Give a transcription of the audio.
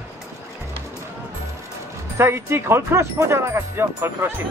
자, 있지 girl crush 포즈 하나 가시죠. Girl crush.